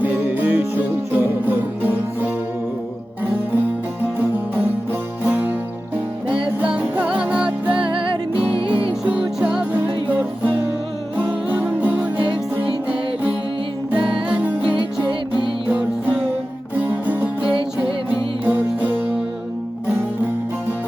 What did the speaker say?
Uçamıyorsun. Mevlam kanat vermiş uçamıyorsun. Bu nefsin elinden geçemiyorsun, geçemiyorsun.